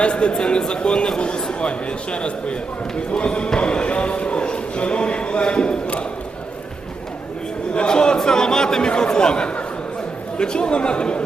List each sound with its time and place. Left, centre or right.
0.0 s a man's voice: left
7.7 s a man's voice: left